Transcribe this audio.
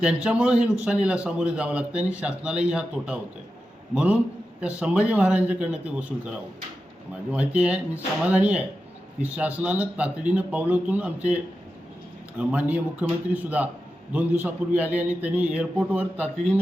त्यांच्यामुळं हे नुकसानीला सामोरे जावं लागतं आणि शासनालाही हा तोटा होतो आहे. म्हणून त्या संभाजी महाराजांच्याकडनं ते वसूल करावं. माझी माहिती आहे, मी समाधानी आहे की शासनानं तातडीनं पावलं उचलून आमचे माननीय मुख्यमंत्रीसुद्धा 2 दिवसापूर्वी आले आणि त्यांनी एअरपोर्टवर तातडीनं.